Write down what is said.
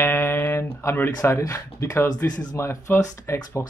And I'm really excited because this is my first Xbox.